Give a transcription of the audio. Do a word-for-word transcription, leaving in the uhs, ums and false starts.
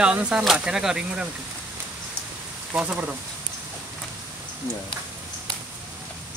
അതൊന്നും സാറില്ല, അച്ഛനെ കറിയും കൂടെ ഇളക്ക്. ക്ലോസപ്പെടുത്തോ.